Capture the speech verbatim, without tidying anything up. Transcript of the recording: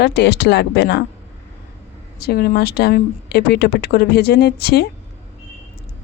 Test লাগবে না। চিংড়ি মাছটা আমি এপিট ওপিট করে ভেজে নিচ্ছি।